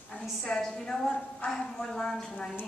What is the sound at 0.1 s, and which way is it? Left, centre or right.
A woman's voice, centre.